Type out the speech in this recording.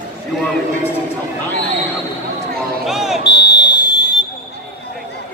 You are released until 9 a.m. tomorrow morning.